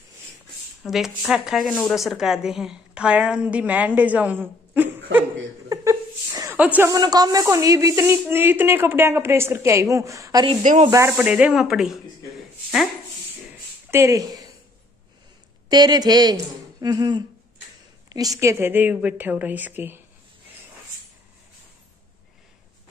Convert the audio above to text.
देख, खा खा के नूरा सरका दे हैं, ठायण दी मैं अंडे जाऊं हूँ। अच्छा, मन्ने काम में कोनी, इतने कपड़े का प्रेस करके आई हूँ। अरे इब दे वो बाहर पड़े, दे वहाँ पड़े। हैं? तेरे थे। इसके थे, दे बैठे हो रहा इसके।